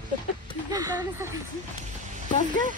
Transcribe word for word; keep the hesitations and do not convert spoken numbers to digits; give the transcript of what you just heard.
¿Qué cantaban esta canción? ¿Sabes qué?